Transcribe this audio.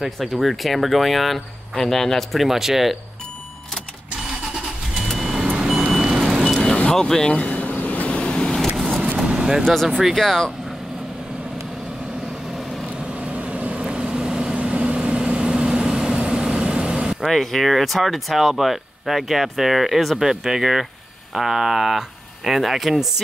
Fix like the weird camber going on, and then that's pretty much it. I'm hoping that it doesn't freak out. Right here, it's hard to tell, but that gap there is a bit bigger. And I can see